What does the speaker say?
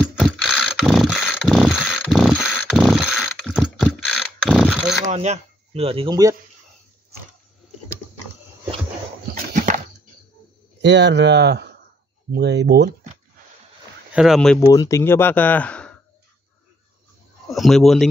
Hơi ngon nhá, nửa thì không biết. R14. R14 tính cho bác 14 tính.